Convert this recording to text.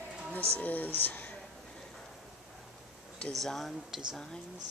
And this is Dezan Designs.